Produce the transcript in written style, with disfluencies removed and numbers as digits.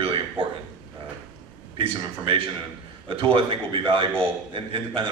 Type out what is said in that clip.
Really important piece of information and a tool I think will be valuable and independent.